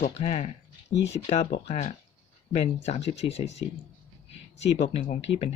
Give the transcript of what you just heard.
บวก5 29บวก5เป็น34ใส่4 4บวก1คงที่เป็น